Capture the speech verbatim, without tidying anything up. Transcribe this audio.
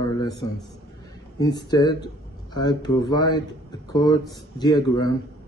Lessons. Instead, I provide a chords diagram.